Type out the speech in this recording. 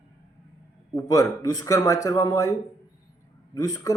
ઉપર દુષ્કર્મ આચરવામાં આવ્યું. દુષ્કર્મ.